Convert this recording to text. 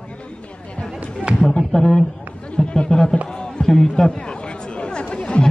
Chtěl bych tady teďka teda tak přivítat.